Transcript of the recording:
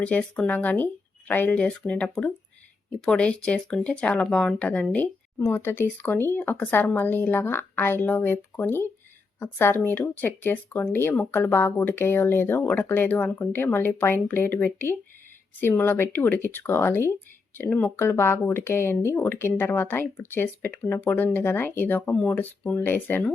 చేసుకున్నాం కానీ ఫ్రైలు చేసుకునేటప్పుడు ఈ పొడి వేసి చేసుకుంటే చాలా బాగుంటుందండి. మూత తీసుకొని ఒకసారి మళ్ళీ ఇలాగా ఆయిల్లో వేపుకొని ఒకసారి మీరు చెక్ చేసుకోండి ముక్కలు బాగా ఉడికాయో లేదో. ఉడకలేదు అనుకుంటే మళ్ళీ పైన ప్లేట్ పెట్టి సిమ్లో పెట్టి ఉడికించుకోవాలి. చిన్న ముక్కలు బాగా ఉడికాయండి. ఉడికిన తర్వాత ఇప్పుడు చేసి పెట్టుకున్న పొడి ఉంది కదా, ఇది ఒక 3 స్పూన్లు వేసాను.